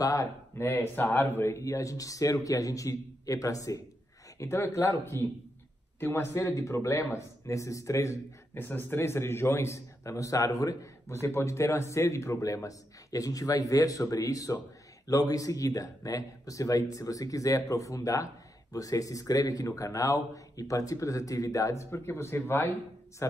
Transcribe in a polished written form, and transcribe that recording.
Né, essa árvore e a gente ser o que a gente é para ser. Então é claro que tem uma série de problemas nessas três regiões da nossa árvore. Você pode ter uma série de problemas e a gente vai ver sobre isso logo em seguida, né? Se você quiser aprofundar, você se inscreve aqui no canal e participa das atividades, porque você vai saber.